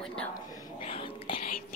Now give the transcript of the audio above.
Window. And I